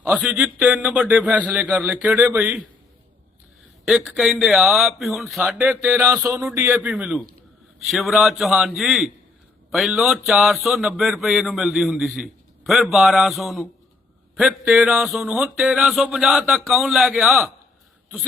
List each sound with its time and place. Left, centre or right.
0.0 s a man's voice: centre
3.8 s a man's voice: centre